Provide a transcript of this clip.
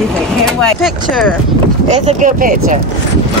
Can't wait. Picture. It's a good picture.